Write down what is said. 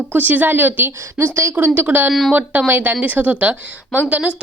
खुशी झाली होती. नुसतं इकडून तिकडून मोठं मैदान दिसत होतं. मग तर नुसतं.